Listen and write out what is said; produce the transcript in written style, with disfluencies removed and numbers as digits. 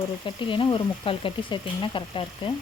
ஒரு கட்டி இல்லைன்னா ஒரு முக்கால் கட்டி சேர்த்திங்கன்னா கரெக்டாக இருக்குது.